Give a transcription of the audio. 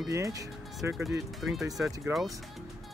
Ambiente, cerca de 37 graus.